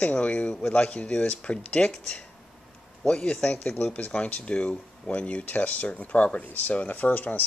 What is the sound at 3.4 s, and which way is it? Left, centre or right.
Speech, left.